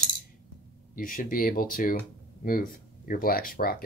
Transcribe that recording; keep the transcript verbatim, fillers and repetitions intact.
You should be able to move your black sprocket.